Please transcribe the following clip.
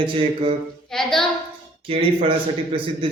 एकक? फॅदम. केळी फळासाठी प्रसिद्ध.